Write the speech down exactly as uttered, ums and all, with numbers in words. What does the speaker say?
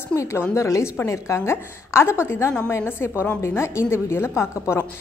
மீட்டில் வந்து ரிலீஸ் பண்ணியிருக்காங்க. அதை பற்றி தான் நம்ம என்ன செய்ய போகிறோம் அப்படின்னா இந்த வீடியோவில் பார்க்க போகிறோம்.